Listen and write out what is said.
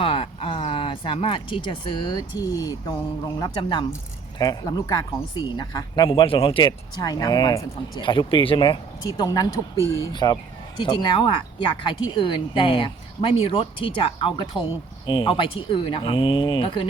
สามารถที่จะซื้อที่ตรงโรงรับจำนำ ฮะ ลำลูกกาของสี่นะคะ หน้าหมู่บ้านสวนทอง7 ใช่หน้าหมู่บ้านสวนทอง7 ขายทุกปีใช่ไหม ที่ตรงนั้นทุกปี ครับ ที่จริงแล้วอ่ะอยากขายที่อื่น แต่ไม่มีรถที่จะเอากระทง อืม เอาไปที่อื่นนะคะ อืม ก็คือ